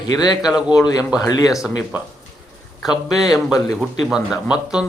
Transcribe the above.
ಹಿರೇಕಲಗೋಡು ಎಂಬ ಹಳ್ಳಿಯ ಸಮೀಪ ಕಬ್ಬೆ ಎಂಬಲ್ಲಿ ಹುಟ್ಟಿ ಬಂದ. ಮತ್ತೊಂದು.